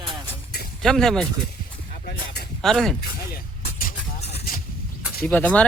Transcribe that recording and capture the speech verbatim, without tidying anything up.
કેમ છે મહેશભાઈ? સારું છે ને? દીપા, તમારે?